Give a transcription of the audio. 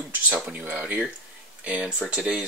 Just helping you out here. And for today's